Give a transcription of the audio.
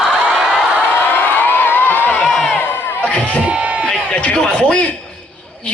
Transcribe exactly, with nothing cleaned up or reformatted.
비슷한 것 같습니다. 아, 근데 아니, 제가 지금 봤을 거의.